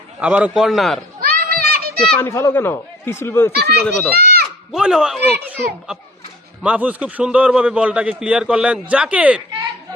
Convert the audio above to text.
আবারও কর্নার। কে পানি ফেলো কেন? পিছলে দেবে তো গোল। মাহফুজ খুব সুন্দরভাবে বলটাকে ক্লিয়ার করলেন। জাকির।